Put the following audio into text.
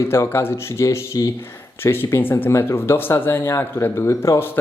Te okazy 30-35 cm do wsadzenia, które były proste.